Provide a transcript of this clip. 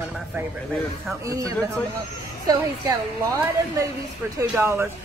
One of my favorite movies. Any of the Home Alone. So he's got a lot of movies for $2.